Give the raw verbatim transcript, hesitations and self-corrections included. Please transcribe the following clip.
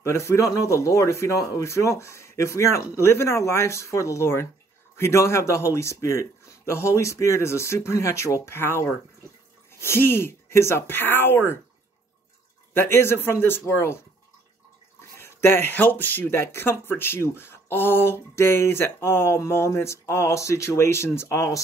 But if we don't know the Lord, if we don't, if we don't, if we aren't living our lives for the Lord, we don't have the Holy Spirit. The Holy Spirit is a supernatural power. He is a power that isn't from this world, that helps you, that comforts you all days, at all moments, all situations, all